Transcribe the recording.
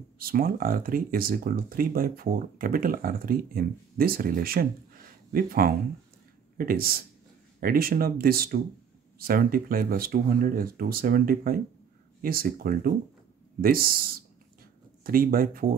Small r3 is equal to 3 by 4 capital R3 in this relation. We found it is addition of these two, 75 plus 200 is 275, is equal to this 3 by 4.